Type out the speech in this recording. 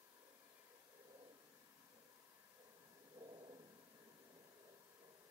(no speech)